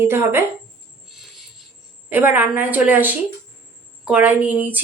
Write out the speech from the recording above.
নিতে হবে। এবার রান্নায় চলে আসি। কড়াই নিয়ে নিয়েছি।